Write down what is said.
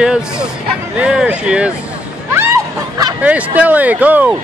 Is. There she is. Hey, Stelly, go!